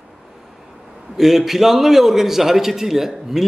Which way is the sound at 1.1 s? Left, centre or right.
Centre.